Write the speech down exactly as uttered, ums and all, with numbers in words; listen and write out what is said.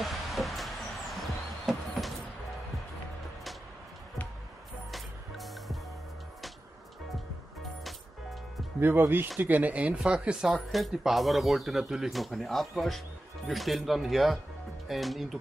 Mir war wichtig eine einfache Sache. Die Barbara wollte natürlich noch eine Abwasch. Wir stellen dann her ein